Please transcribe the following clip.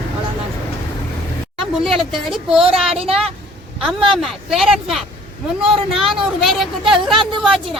அவ்வளோதான் சொல்றேன். புள்ளிகளை தேடி போராடின அம்மா பேரண்ட்ஸ் 300-400 பேருக்கிட்ட இறந்து போச்சுனா.